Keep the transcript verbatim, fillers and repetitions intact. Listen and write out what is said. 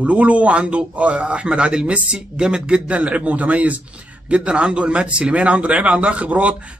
لولو، عنده أحمد عادل ميسي جامد جدا، لعيب متميز جدا، عنده المهدي سليمان، عنده لعيبة عندها خبرات.